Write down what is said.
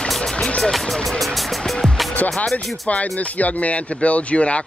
He says it's okay. So how did you find this young man to build you an